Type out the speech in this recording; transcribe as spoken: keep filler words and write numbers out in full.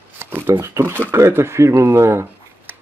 Тут инструкция какая-то фирменная.